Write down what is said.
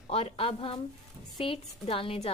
और अब हम सीड्स डालने जा।